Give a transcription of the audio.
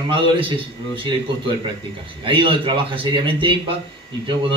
Armadores es reducir el costo del practicaje. Ahí donde trabaja seriamente INPA, y yo cuando